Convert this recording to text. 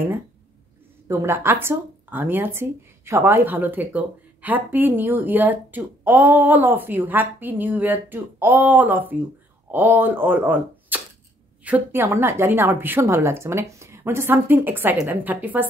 না? তোমরা আছো, আমি আছি, সবাই ভালো থেকো। Happy new year to all of you, happy new year to all of you, all all all. সত্যি আমার না জানি না, আমার ভীষণ ভালো লাগছে, মানে মনে হচ্ছে সামথিং এক্সাইটেড। আমি 31st।